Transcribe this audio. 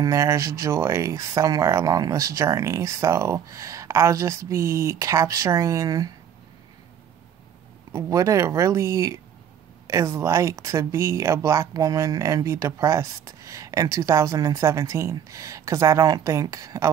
There's joy somewhere along this journey. So I'll just be capturing what it really is like to be a Black woman and be depressed in 2017, because I don't think a